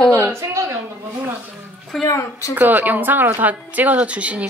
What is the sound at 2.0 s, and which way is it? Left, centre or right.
Speech, left.